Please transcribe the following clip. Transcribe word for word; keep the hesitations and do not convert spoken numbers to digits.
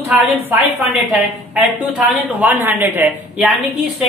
Thousand five hundred है और two thousand one hundred है, यानी कि।